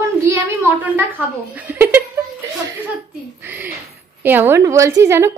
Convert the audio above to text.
গিয়ে আমি মটনটা খাবো। সত্যি সত্যি এমন বলছি যেন।